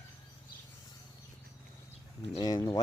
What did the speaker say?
And then